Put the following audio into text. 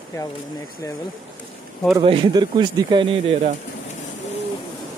क्या बोले, next level. और भाई इधर कुछ दिखाई नहीं दे रहा।